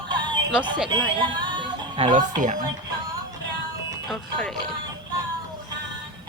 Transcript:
ลดเสียงหน่อย อ่ะลดเสียง โอเค